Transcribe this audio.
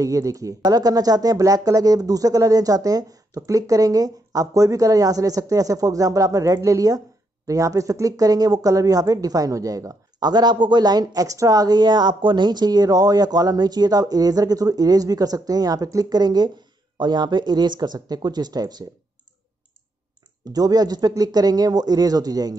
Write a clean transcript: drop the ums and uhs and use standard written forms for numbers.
ये देखिए कलर करना चाहते हैं ब्लैक कलर के, दूसरे कलर लेना चाहते हैं तो क्लिक करेंगे, आप कोई भी कलर यहाँ से ले सकते हैं। जैसे फॉर एग्जांपल आपने रेड ले लिया तो यहाँ पे इस पर क्लिक करेंगे, वो कलर भी यहाँ पे डिफाइन हो जाएगा। अगर आपको कोई लाइन एक्स्ट्रा आ गई है, आपको नहीं चाहिए रॉ या कॉलम नहीं चाहिए, तो आप इरेजर के थ्रू इरेज भी कर सकते हैं। यहाँ पे क्लिक करेंगे और यहाँ पे इरेज कर सकते हैं कुछ इस टाइप से। जो भी आप जिस पर क्लिक करेंगे वो इरेज होती जाएंगी।